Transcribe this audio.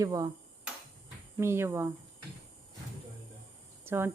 อยู่บ่ มีอยู่บ่ ช้อน